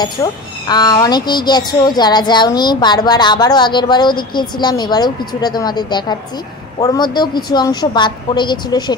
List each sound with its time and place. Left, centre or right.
0.0 s a child's voice: centre